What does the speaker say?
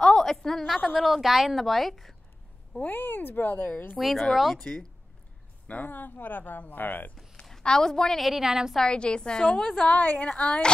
Oh, it's not the little guy in the bike? Wayans Brothers. Guy Wayne's World? E.T.? No? Whatever, I'm lost. All right. I was born in 89. I'm sorry, Jason. So was I, and I